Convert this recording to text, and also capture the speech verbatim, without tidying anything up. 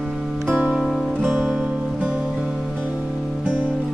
(no speech)